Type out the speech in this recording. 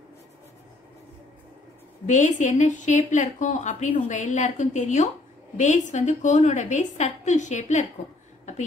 Base என்ன ஷேப்ல இருக்கும் அப்படின்னு உங்க எல்லாருக்கும் தெரியும். பேஸ் வந்து கோனோட பேஸ் சர்க்கிள் ஷேப்ல இருக்கும். அப்ப